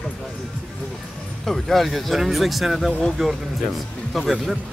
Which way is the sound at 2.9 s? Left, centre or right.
Left.